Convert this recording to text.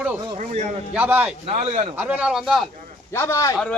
50 4 64 వందలు 50.